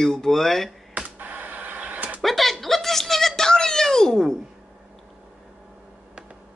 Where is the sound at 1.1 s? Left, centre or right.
Right.